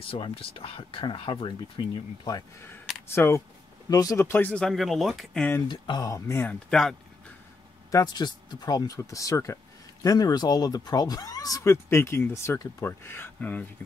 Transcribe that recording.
So I'm just kind of hovering between mute and play. So those are the places I'm going to look, and oh man, that's just the problems with the circuit. Then there is all of the problems with making the circuit board. I don't know if you can